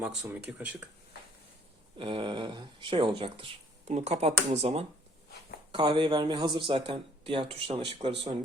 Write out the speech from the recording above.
Maksimum 2 kaşık şey olacaktır. Bunu kapattığımız zaman kahveyi vermeye hazır, zaten diğer tuştan ışıkları söndü.